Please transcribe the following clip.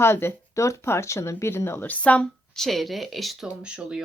Halde 4 parçanın birini alırsam çeyreğe eşit olmuş oluyor.